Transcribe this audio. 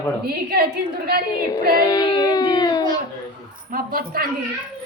నీకే తిందురు కానీ ఇప్పుడే ఏంది మబ్బొత్తాంది.